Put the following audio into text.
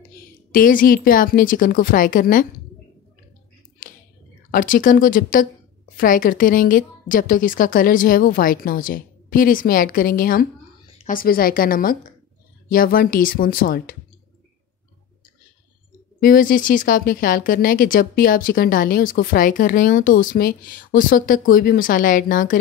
तेज़ हीट पे आपने चिकन को फ्राई करना है और चिकन को जब तक फ्राई करते रहेंगे जब तक इसका कलर जो है वो वाइट ना हो जाए। फिर इसमें ऐड करेंगे हम हस्ब ज़ायका नमक या 1 teaspoon salt. Viewers, इस चीज़ का आपने ख्याल करना है कि जब भी आप चिकन डालें, उसको फ्राई कर रहे हों, तो उसमें उस वक्त तक कोई भी मसाला ऐड ना करें।